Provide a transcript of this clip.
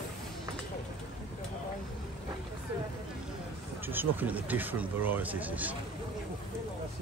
Just looking at the different varieties.